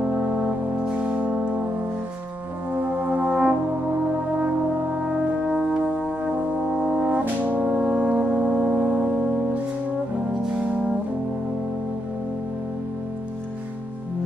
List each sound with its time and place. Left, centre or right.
0.0 s brass instrument: centre
2.7 s brass instrument: right
5.0 s brass instrument: centre